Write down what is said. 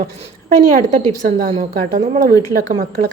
അപ്പോൾ ഇനി അടുത്ത ടിപ്സ് എന്താണെന്ന് നോക്കാം കേട്ടോ. നമ്മളെ വീട്ടിലൊക്കെ മക്കളൊക്കെ